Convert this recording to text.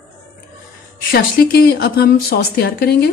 Shashlik के अब हम सॉस तैयार करेंगे।